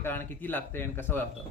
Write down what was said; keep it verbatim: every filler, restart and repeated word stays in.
का आणि किती लागते आणि कसं लागतं?